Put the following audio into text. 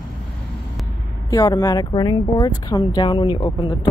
The automatic running boards come down when you open the